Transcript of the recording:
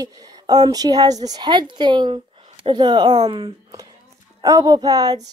She has this head thing, or the elbow pads.